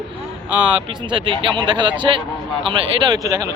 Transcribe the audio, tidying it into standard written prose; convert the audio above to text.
পিছন সাইড থেকে কেমন দেখা যাচ্ছে আমরা এটাও একটু দেখানোর।